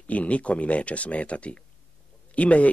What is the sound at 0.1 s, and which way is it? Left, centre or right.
Speech, left.